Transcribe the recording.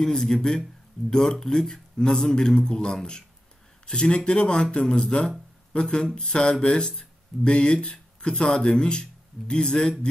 Gibi dörtlük nazım birimi kullanılır. Seçeneklere baktığımızda bakın serbest, beyit, kıta demiş, dize,